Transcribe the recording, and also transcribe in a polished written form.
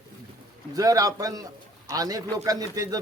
जर आपण अनेक लोकांनी ते जर